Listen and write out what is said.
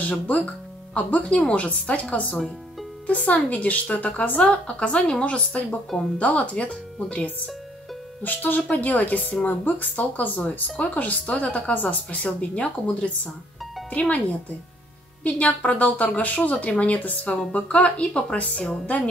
Же бык, а бык не может стать козой. Ты сам видишь, что это коза, а коза не может стать быком, дал ответ мудрец. Ну что же поделать, если мой бык стал козой? Сколько же стоит эта коза? Спросил бедняк у мудреца. 3 монеты. Бедняк продал торгашу за 3 монеты своего быка и попросил: дай мне